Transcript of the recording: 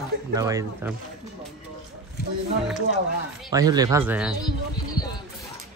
Na wai tam. Wa hi le pha ze.